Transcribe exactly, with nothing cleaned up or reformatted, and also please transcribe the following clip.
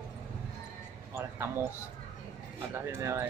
Ahora estamos atrás viene.